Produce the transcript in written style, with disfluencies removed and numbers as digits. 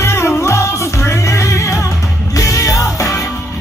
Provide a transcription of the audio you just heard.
Giddy up.